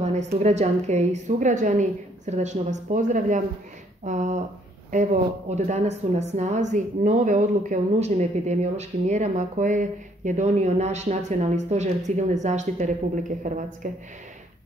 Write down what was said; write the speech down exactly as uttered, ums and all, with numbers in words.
Sugrađanke i sugrađani, srdačno vas pozdravljam. Evo, od danas su na snazi nove odluke o nužnim epidemiološkim mjerama koje je donio naš Nacionalni stožer civilne zaštite Republike Hrvatske.